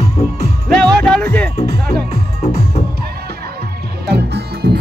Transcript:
ले ओ डालू जी।